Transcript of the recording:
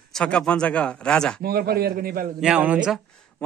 छक्का पञ्चाका राजा मगर परिवारको नेपाल यहाँ हुनुहुन्छ।